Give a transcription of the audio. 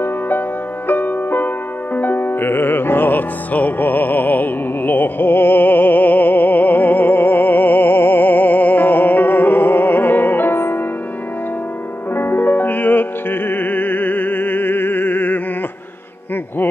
Эн ацавал лугьуз, етим.